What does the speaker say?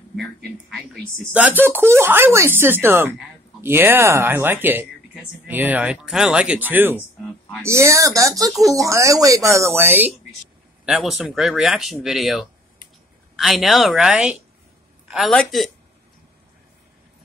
American highway system. That's a cool highway system! Yeah, I like it. Yeah, I kind of like it too. Yeah, that's a cool highway, by the way. That was some great reaction video. I know, right? I liked it.